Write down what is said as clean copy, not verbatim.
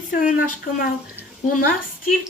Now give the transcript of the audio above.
На наш канал. У нас тільки.